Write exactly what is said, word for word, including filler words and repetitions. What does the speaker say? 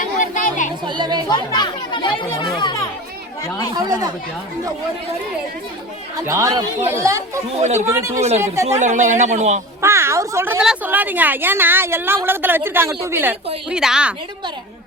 சொல்லவே யாரு சொல்றாங்க பாத்தியா? யார டூ வீலர் இருக்குது, டூ வீலர் இருக்குது, டூ வீலர் என்ன பண்ணுவான்? பா, அவர் சொல்றதெல்லாம் சொல்லாதீங்க. ஏன்னா எல்லாம் உலகத்துல வச்சிருக்காங்க டூ வீலர், புரியுதா? நெடும்பரை.